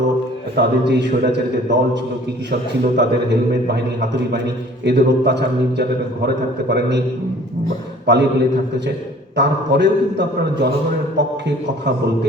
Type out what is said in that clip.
তাদের যে স্বৈরাচারী যে দল ছিল, কি কি সব ছিল, তাদের হেলমেট বাহিনী, হাতুড়ি বাহিনী, এদের অত্যাচার নির্যাতনে ঘরে থাকতে পারেননি, পালিয়ে পালিয়ে থাকতে চায়। তারপরেও কিন্তু আপনারা জনগণের পক্ষে কথা বলতে।